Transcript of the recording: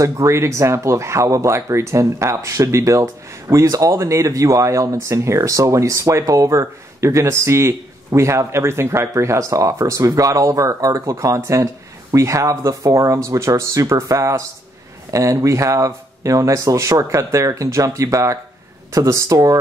A great example of how a BlackBerry 10 app should be built. We use all the native UI elements in here. So when you swipe over, you're going to see we have everything CrackBerry has to offer. So we've got all of our article content. We have the forums, which are super fast. And we have, you know, a nice little shortcut there. It can jump you back to the store.